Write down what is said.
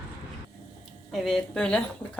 Evet, böyle bir